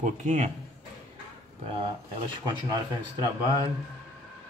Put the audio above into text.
Pouquinho, para elas continuarem fazendo esse trabalho.